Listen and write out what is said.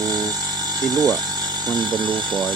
ที่รั่ว มันเป็นรูฝอย